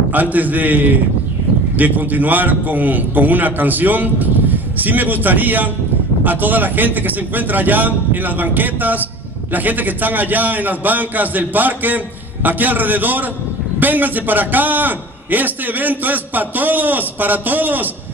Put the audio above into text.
Antes de continuar con una canción, sí me gustaría a toda la gente que se encuentra allá en las banquetas, la gente que están allá en las bancas del parque, aquí alrededor, vénganse para acá. Este evento es para todos, para todos.